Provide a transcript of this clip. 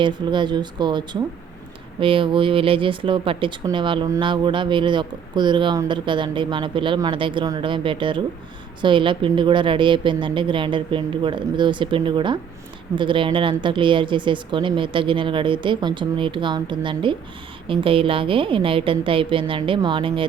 కేర్ఫుల్గా చూసుకోవచ్చు. విలేజెస్లో పట్టించుకునే వాళ్ళు ఉన్నా కూడా వీళ్ళు కుదురుగా ఉండరు కదండి. మన పిల్లలు మన దగ్గర ఉండడమే బెటరు. సో ఇలా పిండి కూడా రెడీ అయిపోయిందండి. గ్రైండర్ పిండి కూడా, దోశ పిండి కూడా. ఇంకా గ్రైండర్ అంతా క్లియర్ చేసేసుకొని మిగతా గిన్నెలు కడిగితే కొంచెం నీట్గా ఉంటుందండి. ఇంకా ఇలాగే ఈ నైట్ అంతా అయిపోయిందండి. మార్నింగ్.